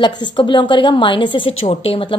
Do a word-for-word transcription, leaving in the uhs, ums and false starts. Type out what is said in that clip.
X किसको belong करेगा, minus ए से छोटे, मतलब।